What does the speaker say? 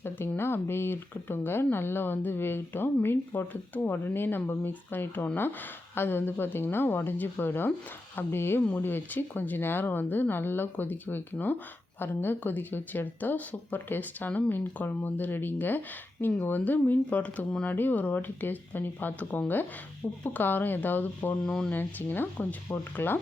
பார்த்திங்கன்னா அப்படியே இருக்கட்டுங்க, நல்லா வந்து வேகட்டும். மீன் போட்டதும் உடனே நம்ம மிக்ஸ் பண்ணிட்டோன்னா அது வந்து பார்த்திங்கன்னா உடஞ்சி போயிடும். அப்படியே மூடி வச்சு கொஞ்சம் நேரம் வந்து நல்லா கொதிக்க வைக்கணும். பாருங்கள், கொதிக்க வச்சு எடுத்தால் சூப்பர் டேஸ்ட்டான மீன் குழம்பு வந்து ரெடிங்க. நீங்கள் வந்து மீன் போடுறதுக்கு முன்னாடி ஒரு வாட்டி டேஸ்ட் பண்ணி பார்த்துக்கோங்க. உப்பு காரம் ஏதாவது போடணும்னு நினச்சிங்கன்னா கொஞ்சம் போட்டுக்கலாம்.